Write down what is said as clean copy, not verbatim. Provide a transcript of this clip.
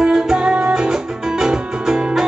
(no speech)